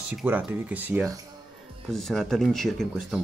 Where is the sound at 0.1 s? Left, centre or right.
Centre.